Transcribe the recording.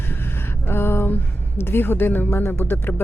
2 години в мене буде прибирання.